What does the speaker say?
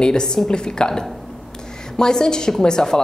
Maneira simplificada. Mas antes de começar a falar